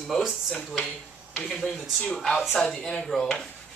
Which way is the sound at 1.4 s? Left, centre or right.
Centre.